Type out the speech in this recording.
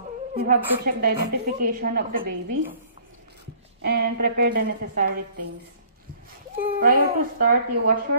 You have to check the identification of the baby and prepare the necessary things. Prior to start, you wash your